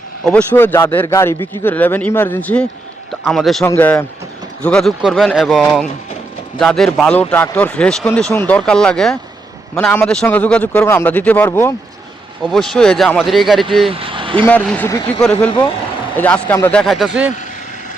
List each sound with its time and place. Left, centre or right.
0.3 s speech: centre
13.9 s vehicle: right
14.4 s speech: centre
15.4 s speech: left
16.1 s speech: centre